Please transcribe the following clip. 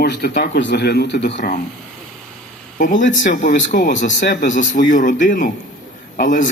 Можете також заглянути до храму. Помолитися обов'язково за себе, за свою родину, але